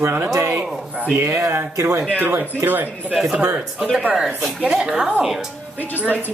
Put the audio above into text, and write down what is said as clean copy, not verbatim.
We're on a date. Yeah, get away, get away, get away. Get the birds. Get the birds. Get it out. They just like to